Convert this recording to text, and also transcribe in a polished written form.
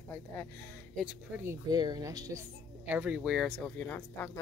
Like that. It's pretty bare, and that's just everywhere. So if you're not stocked